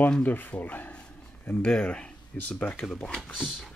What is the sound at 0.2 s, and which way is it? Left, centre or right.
Speech, left.